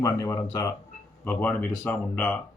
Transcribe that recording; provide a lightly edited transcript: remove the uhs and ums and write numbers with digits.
मान्यवरांचा भगवान बिरसा मुंडा.